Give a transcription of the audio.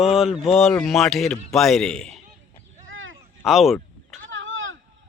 বল মাঠের বাইরে, আউট।